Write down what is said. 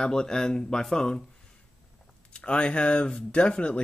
Tablet and my phone, I have definitely